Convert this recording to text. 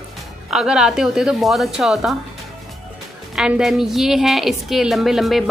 अगर आते होते तो बहुत अच्छा होता। एंड then ये हैं इसके लंबे लंबे।